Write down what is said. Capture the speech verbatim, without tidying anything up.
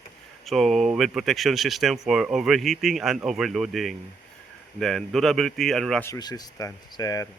So with protection system for overheating and overloading. Then durability and rust resistance, sir.